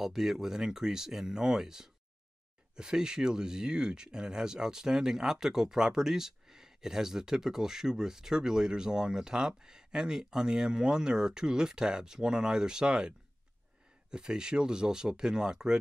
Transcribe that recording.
Albeit with an increase in noise. The face shield is huge and it has outstanding optical properties. It has the typical Schuberth turbulators along the top, and on the M1 there are two lift tabs, one on either side. The face shield is also pin lock ready.